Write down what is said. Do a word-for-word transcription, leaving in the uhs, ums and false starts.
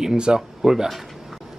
So we'll be back.